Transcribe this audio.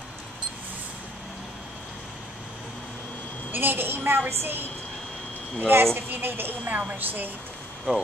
You need the email receipt? No. He asked if you need the email receipt. Oh.